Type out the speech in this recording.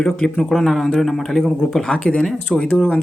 Video ಕ್ಲಿಪ್ನು ಕೂಡ ನಾನು ಅಂದರೆ ನಮ್ಮ ಟೆಲಿಗ್ರಾಮ್ ಗ್ರೂಪಲ್ಲಿ ಹಾಕಿದ್ದೇನೆ. ಸೊ ಇದು.